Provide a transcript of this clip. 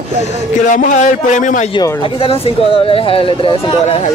Que le vamos a dar el premio mayor. Aquí están los $5 al letrero, $5 al.